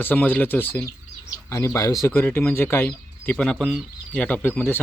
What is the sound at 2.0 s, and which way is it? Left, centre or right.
Speech, left.